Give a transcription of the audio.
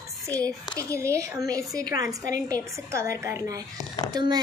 Safety के लिए हमें इसे ट्रांसपेरेंट टेप से कवर करना है। तो मैं।